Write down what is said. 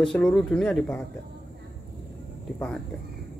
Seluruh dunia dipakai. Dipakai.